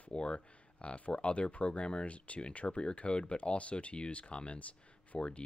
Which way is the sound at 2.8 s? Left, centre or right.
Left.